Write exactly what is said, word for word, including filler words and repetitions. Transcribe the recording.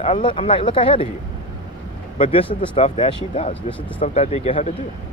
I look, I'm like, look ahead of you. But this is the stuff that she does. This is the stuff that they get her to do.